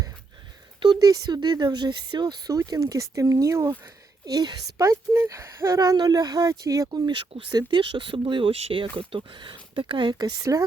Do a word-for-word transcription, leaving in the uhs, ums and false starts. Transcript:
Туди-сюди, да вже все, сутінки, стемніло. І спать не рано лягати, як у мішку сидиш, особливо ще як ото така якась.